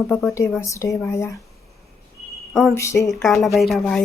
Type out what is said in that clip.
ಭಗವತೆ ವಾಸುದೇವಾಯ. ಓಂ ಶ್ರೀ ಕಾಲಭೈರವಾಯ.